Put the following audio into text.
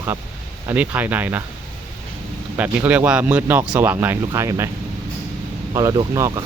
ครับ อันนี้ภายในนะ แบบนี้เขาเรียกว่ามืดนอกสว่างในลูกค้าเห็นไหม พอเราดูข้างนอกกับ